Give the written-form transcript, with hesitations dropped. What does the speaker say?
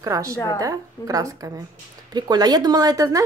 Скрашивать, да? Красками. Прикольно. А я думала, это, знаешь,